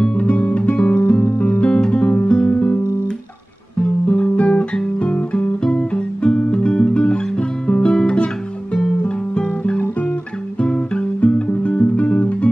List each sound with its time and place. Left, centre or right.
0.2 s guitar: left
1.2 s music: left
1.6 s music: left
3.8 s guitar: left
9.0 s music: left
10.6 s guitar: left